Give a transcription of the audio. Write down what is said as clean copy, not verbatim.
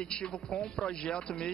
Com o projeto mesmo.